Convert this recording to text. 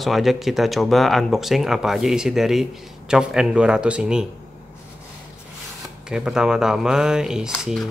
Langsung aja kita coba unboxing apa aja isi dari Chop N200 ini. Oke, pertama-tama isi.